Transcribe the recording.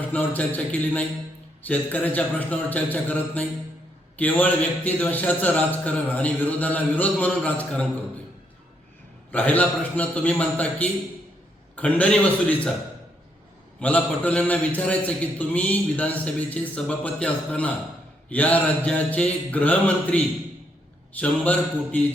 प्रश्नावर चर्चा केली नाही, शेतकऱ्याच्या प्रश्नावर चर्चा करत नाही. केवळ व्यक्तिद्वेषाचं राजकारण आणि विरोधाला विरोध म्हणून राजकारण करतोय. राहिला प्रश्न, तुम्ही म्हणता की खंडणी वसुलीचा. मला पटोलेंना विचारायचं की तुम्ही विधानसभेचे सभापती असताना या राज्याचे गृहमंत्री 100 कोटी.